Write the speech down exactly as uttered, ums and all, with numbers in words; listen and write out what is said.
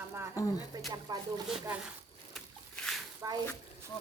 มาทำไมไม่ไปจำปาดงด้วยกัน ไป